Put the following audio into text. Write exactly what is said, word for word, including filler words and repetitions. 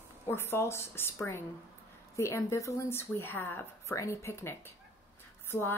Or false spring, the ambivalence we have for any picnic. Fly.